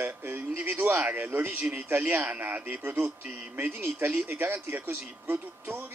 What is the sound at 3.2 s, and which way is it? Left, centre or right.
Speech, right.